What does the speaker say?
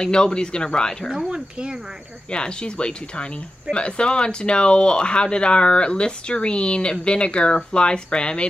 Like, nobody's gonna ride her. No one can ride her. Yeah, she's way too tiny. Someone wanted to know, how did our Listerine vinegar fly spray? I made